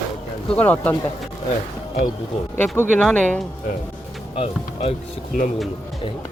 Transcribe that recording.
그건 어떤데? 예. 아유, 무거워. 예쁘긴 하네. 예. 아유, 아유, 씨, 겁나 무겁네. 예.